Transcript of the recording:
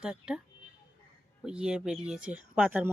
একটা ইয়ে বেরিয়েছে পাতার।